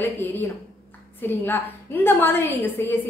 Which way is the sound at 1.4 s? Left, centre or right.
Left.